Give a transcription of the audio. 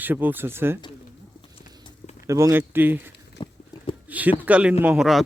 এসে পৌঁছেছে এবং একটি শীতকালীন মহড়া।